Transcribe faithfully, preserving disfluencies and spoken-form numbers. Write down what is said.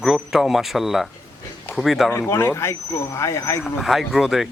গ্রোথটাও মাশাল্লাহ খুবই দারুণ growth, high high high growth. High গ্রোথের।